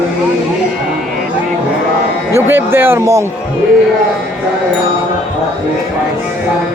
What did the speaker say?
You give their monk.